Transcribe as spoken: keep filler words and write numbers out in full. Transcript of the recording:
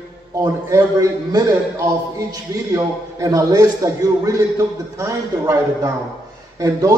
on every minute of each video and a list that you really took the time to write it down. And those